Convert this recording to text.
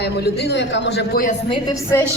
Маємо людину, яка може пояснити все,